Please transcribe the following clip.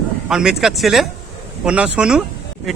আমার মেচকার ছেলে, ওর নাম সোনু।